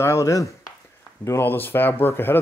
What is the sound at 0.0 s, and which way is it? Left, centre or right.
Speech, left.